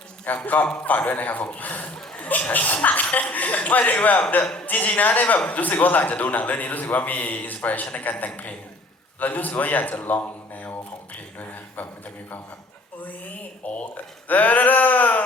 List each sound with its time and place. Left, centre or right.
0.3 s a man's voice: left
11.3 s a sound: left
13.0 s a man's voice: left